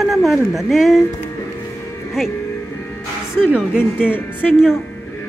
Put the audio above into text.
花もあるんだね。はい。数量限定、専用。